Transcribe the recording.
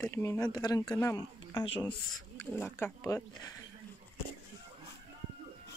termină, dar încă n-am ajuns la capăt.